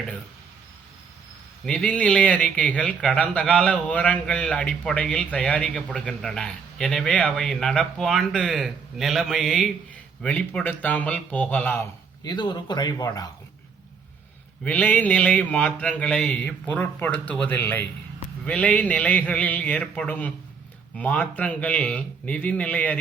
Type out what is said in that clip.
நிதிநிலை அறிக்கைகள் கடந்த கால விவரங்கள் அடிப்படையில் தயாரிக்கப்படுகின்றன. எனவே அவை நடப்பு ஆண்டு நிலைமையை வெளிப்படுத்தாமல் போகலாம். இது ஒரு குறைபாடாகும். விலை நிலை மாற்றங்களை பொருட்படுத்துவதில்லை. விலை நிலைகளில் ஏற்படும் மாற்றங்கள் நிதிநிலை.